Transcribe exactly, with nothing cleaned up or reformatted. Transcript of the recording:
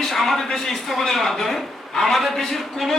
আমাদের দেশে স্থাপনের মাধ্যমে আমাদের দেশের কোনো।